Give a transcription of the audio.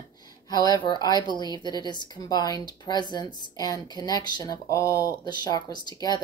However, I believe that it is combined presence and connection of all the chakras together.